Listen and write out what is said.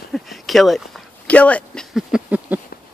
Kill it. Kill it.